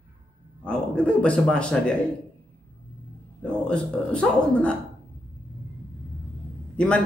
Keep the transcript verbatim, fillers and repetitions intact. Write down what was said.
Ah, uh, basa-basa di ay. No, saon man na. Di man.